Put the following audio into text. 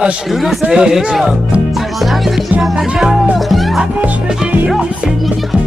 Aşkım heyecan. Kovaladıkça kaçan ateş böceği misin?